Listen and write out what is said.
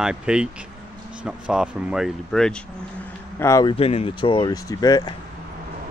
High Peak. It's not far from Whaley Bridge. Now we've been in the touristy bit.